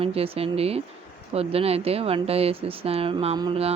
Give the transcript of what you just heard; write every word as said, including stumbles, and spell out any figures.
చేసేయండి. పొద్దున అయితే వంట చేసేస్తాను మామూలుగా.